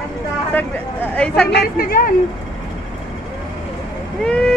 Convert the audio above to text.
Ay, saglit. Ka dyan.